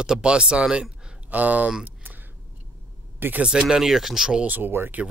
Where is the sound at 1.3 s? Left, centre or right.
Right.